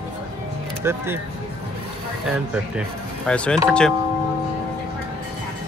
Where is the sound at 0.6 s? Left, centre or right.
Centre.